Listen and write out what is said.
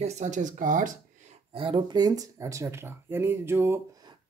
Such as cars, aeroplanes etcetera. यानी जो